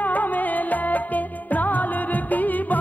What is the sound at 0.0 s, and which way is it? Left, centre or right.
Music, left.